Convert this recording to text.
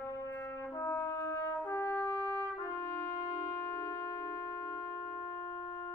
(no speech)